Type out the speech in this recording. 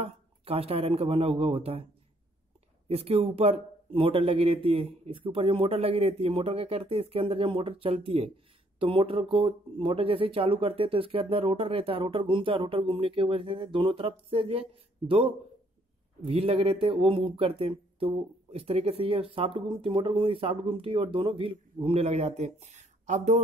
Cast iron का बना हुआ होता है। इसके ऊपर मोटर लगी रहती है। इसके ऊपर जो मोटर लगी रहती है, मोटर क्या करती है, इसके अंदर जब मोटर चलती है तो मोटर जैसे ही चालू करते हैं तो इसके अंदर रोटर रहता है, रोटर घूमता है। रोटर घूमने की वजह से दोनों तरफ से ये दो व्हील लगे रहते हैं, वो मूव करते हैं। तो इस तरीके से ये शाफ्ट घूमती, मोटर घूमती, शाफ्ट घूमती और दोनों व्हील घूमने लग जाते हैं। अब दो।